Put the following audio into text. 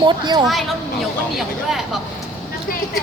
มดเนี่ยเหรอ ใช่แล้วเหนียวก็เหนียวด้วยแบบ